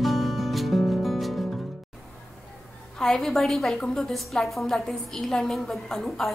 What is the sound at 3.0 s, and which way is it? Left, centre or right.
A woman's voice, centre.